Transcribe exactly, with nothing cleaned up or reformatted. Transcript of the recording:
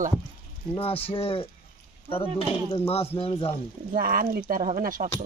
না, সে তারা দু কেজি করে মাছ নেই, আমি জানি। যা আনলি তার হবে না সব।